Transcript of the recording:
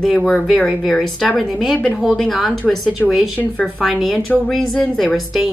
They were very, very stubborn. They may have been holding on to a situation for financial reasons. They were staying